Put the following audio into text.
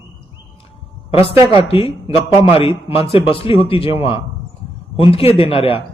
रस्त्याकाठी गप्पा मारीत माणसे बसली होती जेव्हा हुंदके देणाऱ्या.